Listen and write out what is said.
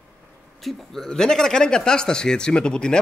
Δεν έκανα κανένα εγκατάσταση έτσι με το που την